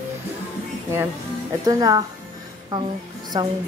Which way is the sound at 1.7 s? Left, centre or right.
Centre.